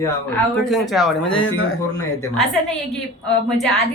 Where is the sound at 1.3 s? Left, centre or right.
Left.